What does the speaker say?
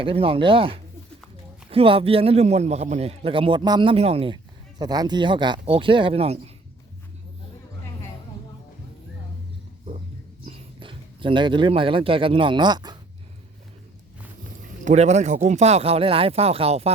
เด้อพี่น้องเด้อ คือว่าเวียงนฤมลบ่ครับมื้อนี้แล้วก็หมวดมัมน้ำพี่น้องนี่ สถานที่เฮากะโอเคครับพี่น้อง จังไดก็จะลืมให้กำลังใจกันพี่น้องเนาะ ผู้ใดบ่ทันเข้ากลุ่มฟ้าวเข้าหลายๆฟ้าวเข้าฟ้า